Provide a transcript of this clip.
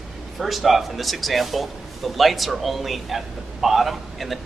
First off, in this example, the lights are only at the bottom and the